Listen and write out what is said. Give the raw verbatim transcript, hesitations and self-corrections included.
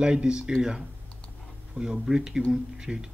This area for your break even trade.